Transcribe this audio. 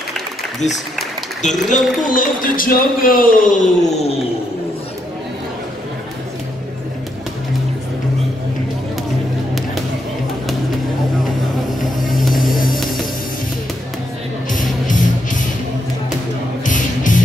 This the Rumble of the Jungle.